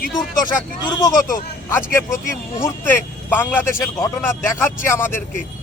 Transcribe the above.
কি দুর্দশা, কি দুর্ভোগত আজকে প্রতি মুহূর্তে বাংলাদেশের ঘটনা দেখাচ্ছে আমাদেরকে।